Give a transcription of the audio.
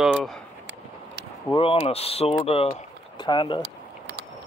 So we're on a sorta, kinda.